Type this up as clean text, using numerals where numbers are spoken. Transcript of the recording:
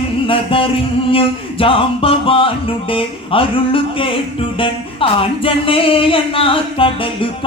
എന്നതറിഞ്ഞു ജാമ്പവാനുടെ അരുളു കേട്ടുടൻ ആഞ്ജനേയനാ കടലു.